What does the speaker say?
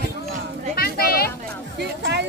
Mang về.